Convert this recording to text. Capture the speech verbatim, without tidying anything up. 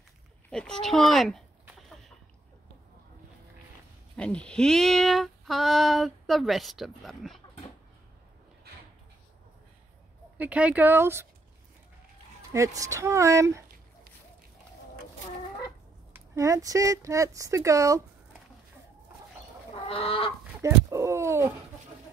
It's time. And here are the rest of them. Okay, girls, it's time. That's it. That's the girl. Yep. Oh.